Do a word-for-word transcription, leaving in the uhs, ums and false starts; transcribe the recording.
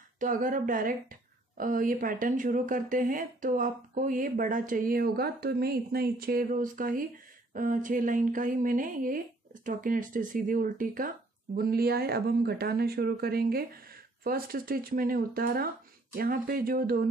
तो अगर आप डायरेक्ट ये पैटर्न शुरू करते हैं तो आपको ये बड़ा चाहिए होगा। तो मैं इतना ही छः रोज़ का ही छः लाइन का ही मैंने ये स्टॉकिनेट स्टिच सीधी उल्टी का बुन लिया है। अब हम घटाना शुरू करेंगे। फर्स्ट स्टिच मैंने उतारा, यहाँ पे जो दोनों।